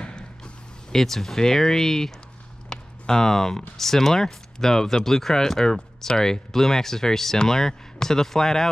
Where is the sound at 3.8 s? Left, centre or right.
Centre.